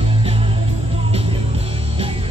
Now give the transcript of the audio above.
(no speech)